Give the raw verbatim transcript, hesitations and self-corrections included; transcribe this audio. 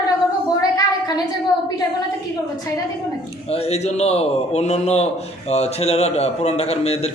করবো, বউরে কার এখানে যাবো, পিটাবো না তো কি করবো, ছাইরা দিব নাকি? এই জন্য অন্য অন্য আহ, ছেলেরা আহ, পুরান ঢাকার মেয়েদের।